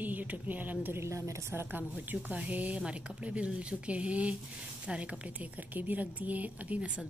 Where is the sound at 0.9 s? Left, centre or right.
Right.